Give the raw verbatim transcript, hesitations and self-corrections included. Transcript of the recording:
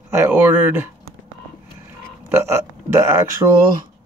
I ordered the, uh, the actual.